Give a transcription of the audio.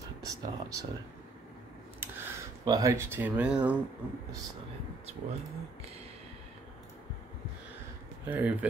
At the start, so my HTML, that's not it, it's work. Very,